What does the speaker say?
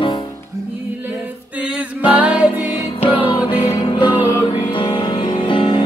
He left his mighty throne in glory.